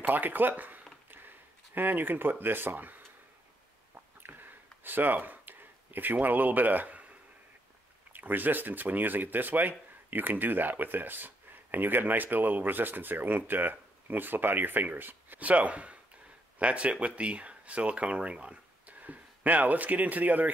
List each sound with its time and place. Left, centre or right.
0.0 s speech: right
3.9 s a sound: right
8.1 s speech: right
18.9 s speech: right